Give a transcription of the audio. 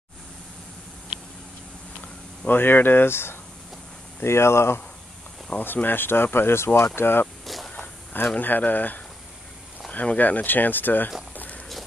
Well, here it is, the yellow, all smashed up. I just walked up. I haven't gotten a chance to